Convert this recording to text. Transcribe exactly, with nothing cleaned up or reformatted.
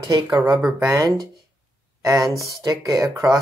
Take a rubber band and stick it across.